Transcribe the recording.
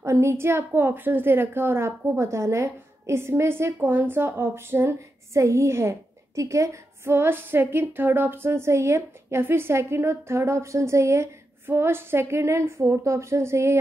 और नीचे आपको ऑप्शंस दे रखा है और आपको बताना है इसमें से कौन सा ऑप्शन सही है। ठीक है, first second third option सही है, या फिर सेकंड और थर्ड ऑप्शन सही है, first second and fourth option सही है।